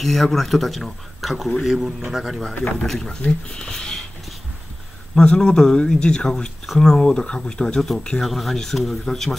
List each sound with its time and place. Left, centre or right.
0.0 s speech: centre
2.9 s speech: centre
5.2 s speech: centre